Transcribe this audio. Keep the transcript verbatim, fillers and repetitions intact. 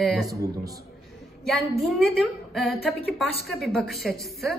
Nasıl buldunuz? Yani dinledim. Ee, tabii ki başka bir bakış açısı.